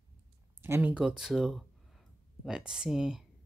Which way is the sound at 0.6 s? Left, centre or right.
Right.